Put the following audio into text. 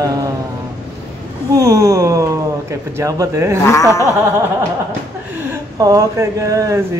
Wuh, kayak pejabat ya. Oke guys.